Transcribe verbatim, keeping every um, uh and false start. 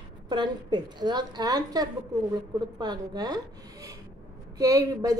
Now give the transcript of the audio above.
Front page, அதாவது answer book உங்களுக்கு கொடுப்பாங்க. கேள்வி பதில்.